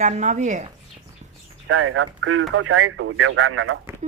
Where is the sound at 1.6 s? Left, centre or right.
Right.